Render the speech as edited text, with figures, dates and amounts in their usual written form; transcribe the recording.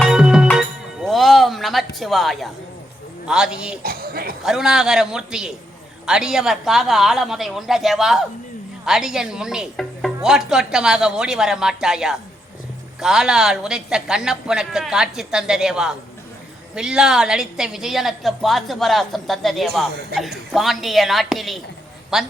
ஓம் நமச்சிவாயா. ஆதியே கருணாகர மூர்த்தியே, அடியவர்க்காக ஆலமதை உண்ட தேவா, அடியன் முன்னே ஓட்டோட்டமாக ஓடி வர மாட்டாயா? காலால் உதைத்த கண்ணப்பனுக்கு காட்சி தந்த தேவா, வில்லால் அடித்த விஜயனுக்கு பாசுபராசம் தந்த தேவா, பாண்டிய நாட்டிலே.